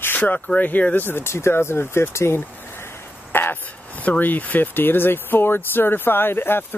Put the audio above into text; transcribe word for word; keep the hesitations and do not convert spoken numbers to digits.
Truck right here. This is the two thousand fifteen F three fifty. It is a Ford certified F.